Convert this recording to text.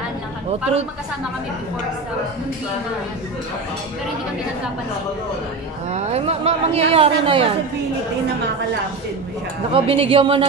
Lang kami. Oh, Parang magkasama kami before sa movie na ano. Pero hindi kami nagkapansin. Ay, mangyayari na yan. Possibility na makalapit mo siya. Naka, binigyan mo na.